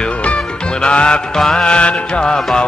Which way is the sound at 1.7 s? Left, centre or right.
Left.